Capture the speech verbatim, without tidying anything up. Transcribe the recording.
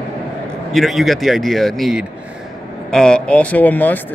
You know, you get the idea, need. Uh, also a must.